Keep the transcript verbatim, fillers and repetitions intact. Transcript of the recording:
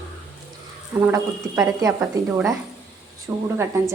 നമ്മുടെ കുത്തിപ്പരത്തി അപ്പത്തിന്റെ കൂടെ ചൂട് കട്ടൻ.